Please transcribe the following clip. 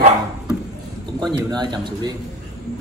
Cũng có nhiều nơi trồng sầu riêng.